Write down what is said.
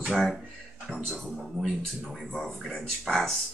Usar, não desarruma muito, não envolve grande espaço.